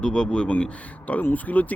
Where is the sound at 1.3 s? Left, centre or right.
Left.